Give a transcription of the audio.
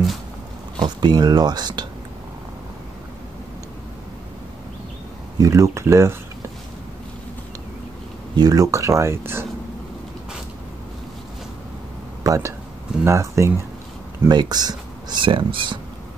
Of being lost. You look left, you look right, but nothing makes sense.